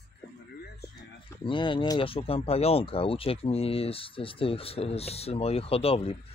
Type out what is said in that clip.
Nie, nie, ja szukam pająka. Uciekł mi z mojej hodowli.